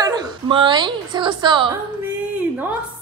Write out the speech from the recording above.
Mãe, você gostou? Amei! Nossa!